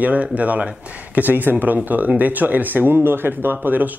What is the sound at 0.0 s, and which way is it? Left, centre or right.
Speech, right.